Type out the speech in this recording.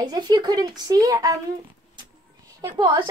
If you couldn't see it, it was